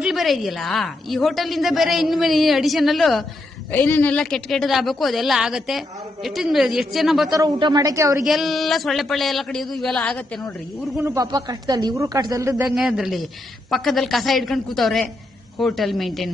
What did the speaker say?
ಬೇರೆ ಇದೆಯಲ್ಲ, ಈ ಹೋಟೆಲಿಂದ ಬೇರೆ ಇನ್ನು ಅಡಿಷನಲ್ ಏನೇನೆಲ್ಲ ಕೆಟ್ಟ ಕೆಟ್ಟದಾಗಬೇಕು ಅದೆಲ್ಲ ಆಗತ್ತೆ. ಎಷ್ಟು ಜನ ಬರ್ತಾರೋ ಊಟ ಮಾಡಕ್ಕೆ ಅವರಿಗೆಲ್ಲ ಸೊಳ್ಳೆ ಪಳ್ಳೆ ಎಲ್ಲ ಕಡಿಯೋದು ಇವೆಲ್ಲ ಆಗತ್ತೆ ನೋಡ್ರಿ. ಇವ್ರಿಗೂ ಪಾಪ ಕಷ್ಟದಲ್ಲಿ, ಇವರು ಕಷ್ಟದಲ್ಲಿದ್ದಂಗೆ ಅದ್ರಲ್ಲಿ ಪಕ್ಕದಲ್ಲಿ ಕಸ ಹಿಡ್ಕೊಂಡು ಕೂತವ್ರೆ. Hotel maintain.